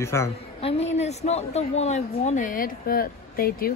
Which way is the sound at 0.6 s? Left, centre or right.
Left.